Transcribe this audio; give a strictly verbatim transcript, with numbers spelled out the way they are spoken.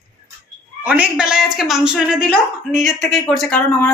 অনেক বেলায় আজকে মাংস এনে দিল, নিজের থেকেই করছে, কারণ আমার।